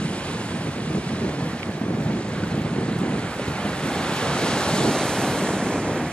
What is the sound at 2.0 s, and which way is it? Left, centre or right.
Wind noise, left.